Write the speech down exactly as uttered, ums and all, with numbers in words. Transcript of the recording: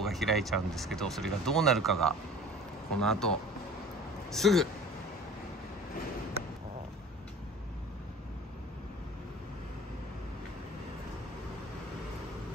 が開いちゃうんですけど、それがどうなるかがこの後すぐ。